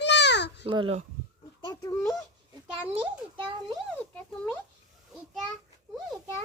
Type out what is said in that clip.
বলো। এটা তুমি, এটা আমি, এটা আমি, এটা তুমি, এটা আমি, এটা।